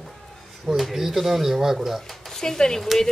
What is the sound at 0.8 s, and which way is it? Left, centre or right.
Speech, centre.